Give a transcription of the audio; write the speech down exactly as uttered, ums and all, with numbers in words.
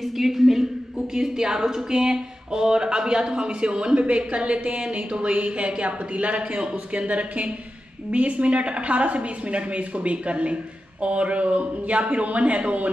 Biscuit milk cookies तैयार हो चुके हैं और अब या तो हम इसे ओवन में बेक कर लेते हैं, नहीं तो वही है कि आप पतीला रखें उसके अंदर रखें, बीस मिनट अठारह से बीस मिनट में इसको बेक कर लें, और या फिर ओवन है तो ओवन।